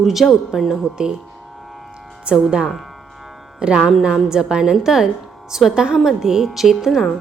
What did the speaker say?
ऊर्जा उत्पन्न होते. 14. राम नाम जपानंतर स्वतःमध्ये चेतना.